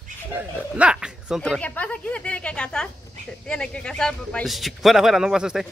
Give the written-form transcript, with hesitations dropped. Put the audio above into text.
Nah, son tres. El que pasa aquí se tiene que casar. Se tiene que casar, papá. Fuera, fuera, no pasa usted.